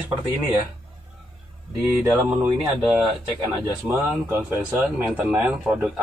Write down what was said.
Seperti ini ya. Di dalam menu ini ada check and adjustment, conversion, maintenance, product.